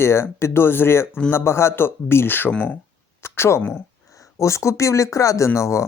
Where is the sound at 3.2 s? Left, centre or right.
Left.